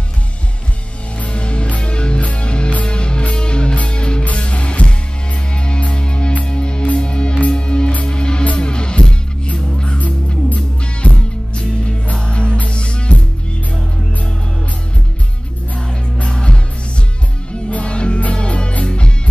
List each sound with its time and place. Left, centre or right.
1.2 s music: left
4.2 s music: left
9.9 s music: left
16.3 s music: left
17.6 s music: left